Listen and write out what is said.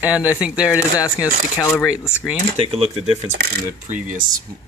And I think there it is asking us to calibrate the screen. Take a look at the difference between the previous